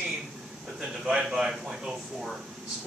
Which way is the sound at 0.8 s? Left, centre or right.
Centre.